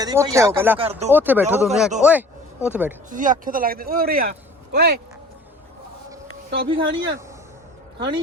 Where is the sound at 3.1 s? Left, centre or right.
Right.